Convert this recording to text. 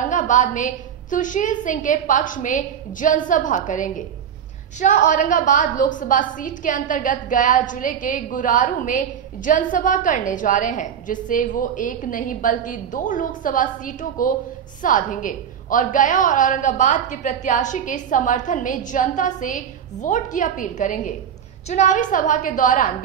औरंगाबाद में सुशील सिंह के पक्ष में जनसभा करेंगे। शाह औरंगाबाद लोकसभा सीट के अंतर्गत गया जिले के गुरारू में जनसभा करने जा रहे हैं, जिससे वो एक नहीं बल्कि दो लोकसभा सीटों को साधेंगे और गया और औरंगाबाद के प्रत्याशी के समर्थन में जनता से वोट की अपील करेंगे। चुनावी सभा के दौरान।